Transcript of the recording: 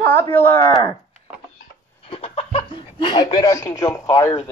Popular! I bet I can jump higher than.